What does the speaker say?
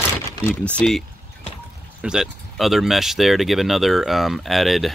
You can see there's that other mesh there to give another added